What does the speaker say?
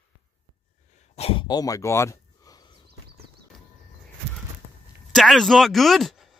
Oh my God. That is not good.